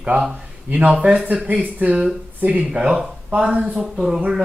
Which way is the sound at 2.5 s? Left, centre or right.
Centre.